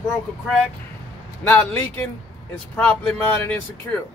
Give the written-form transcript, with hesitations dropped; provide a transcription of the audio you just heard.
Broke a crack, not leaking, it's properly mounted and secure.